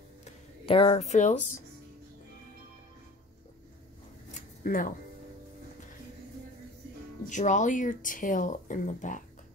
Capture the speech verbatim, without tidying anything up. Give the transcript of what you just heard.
There are frills. Now, draw your tail in the back.